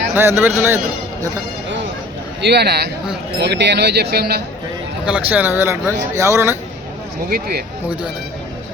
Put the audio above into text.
నా ఎంత పెడుతున్నా జత? ఇవేనా 1.80 చెప్పాంనా. 1,80,000 అంట ఫ్రెండ్స్. ఎవరునా? ముగిత్వి. ముగితివేనా?